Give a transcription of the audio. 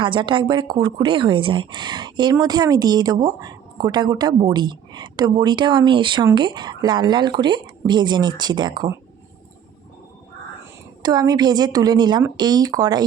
ভাজাটা একবারে কুরকুরে হয়ে যায়। এর মধ্যে আমি দিয়ে দেবো গোটা গোটা বড়ি। তো বড়িটাও আমি এর সঙ্গে লাল লাল করে ভেজে নিচ্ছি দেখো। তো আমি ভেজে তুলে নিলাম। এই কড়াই।